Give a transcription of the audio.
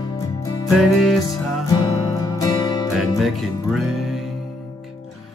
Take this heart and make it break.